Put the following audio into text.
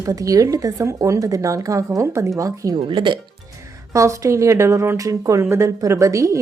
27.94ஆகவும் பதிவாகியுள்ளது. ஆஸ்திரேலிய டாலர் ஒன்றின் கொள்முதல் பெறுமதி.